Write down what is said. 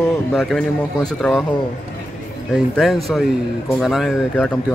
Verdad que venimos con ese trabajo intenso y con ganas de quedar campeón.